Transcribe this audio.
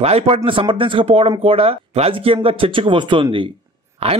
రాయపాటిని సమర్థించకపోవడం కూడా రాజకీయంగా చర్చకు వస్తోంది. ఆయన.